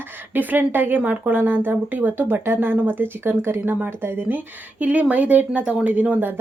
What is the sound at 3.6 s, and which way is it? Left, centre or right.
A woman's voice, right.